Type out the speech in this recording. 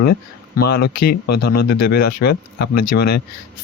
মা লক্ষ্মী ও ধন্বন্তরী দেবের আশীর্বাদ আপনার জীবনে।